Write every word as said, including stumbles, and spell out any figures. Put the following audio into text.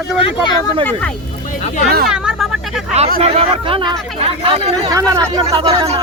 আমি আমারটা খাই। আমি আমার বাবার টাকা খাই। আপনার বাবার খানা, আপনার খানা আর আপনার বাবার খানা।